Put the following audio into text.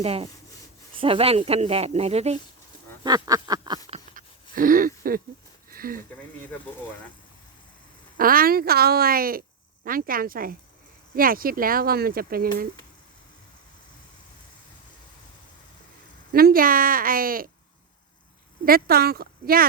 แดด ใส่แว่นกันแดดไหนดูดิ เหมือนจะไม่มีสบู่นะ เออ อันนี้ก็เอาไว้ล้างจานใส่ ย่าคิดแล้วว่ามันจะเป็นอย่างนั้น น้ำยาไอ้เดตตอลย่า